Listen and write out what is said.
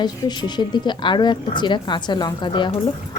আসবে। শেষের দিকে আরও একটা চেরা কাঁচা লঙ্কা দেওয়া হলো।